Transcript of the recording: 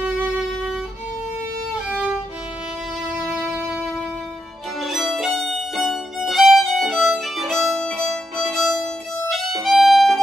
(no speech)